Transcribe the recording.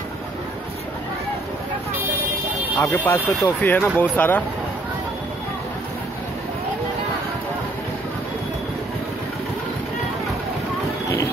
आपके पास तो टॉफी है ना बहुत सारा।